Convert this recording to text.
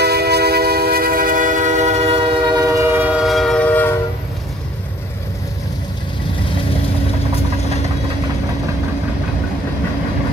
(no speech)